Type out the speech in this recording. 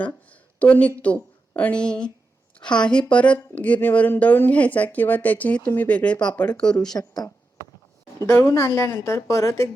तो निघतो आणि हाही परत गिरणीवरून दळून घ्यायचा किंवा त्याचेही तुम्ही वेगळे पापड करू शकता. दळून आणल्यानंतर परत एक.